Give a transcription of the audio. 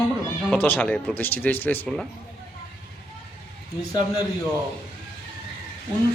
কত সালে প্রতিষ্ঠিত হয়েছিল স্কুলটা? হচ্ছে আপনার।